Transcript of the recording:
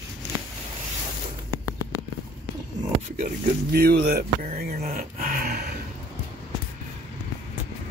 I don't know if we got a good view of that bearing or not.